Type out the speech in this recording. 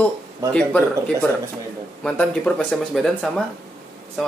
Mantan kiper PSMS Medan. Mantan kiper PSMS Medan sama.